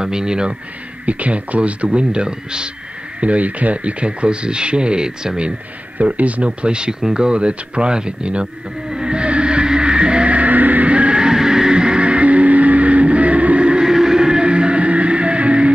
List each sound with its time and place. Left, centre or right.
0.0 s speech: centre
1.0 s speech: right
1.9 s speech: right
3.2 s speech: right; by 5.5 s centre
5.9 s speech: right
8.9 s vehicle: right
13.8 s music: centre